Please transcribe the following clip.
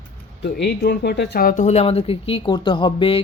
তো এই ড্রোন ক্যামেরাটা চালাতে হলে আমাদেরকে কি করতে হবে?